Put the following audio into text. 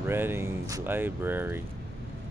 Readings Library.